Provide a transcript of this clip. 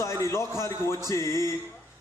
ఆయన ఈ లోకానికి వచ్చి.